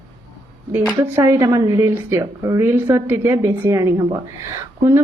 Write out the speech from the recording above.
দিনটোত চাৰিটামান ৰিলচ দিয়ক। ৰিলচত তেতিয়া বেছি আৰ্নিং হ'ব। কোনো।